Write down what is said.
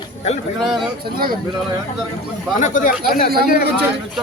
అన్న కొద్దిగా.